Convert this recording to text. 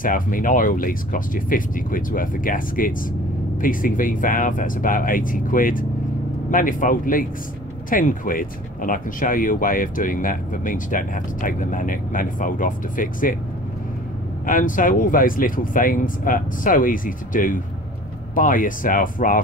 I mean, oil leaks cost you 50 quid's worth of gaskets, PCV valve, that's about 80 quid, manifold leaks, 10 quid, and I can show you a way of doing that that means you don't have to take the manifold off to fix it. And so all those little things are so easy to do by yourself rather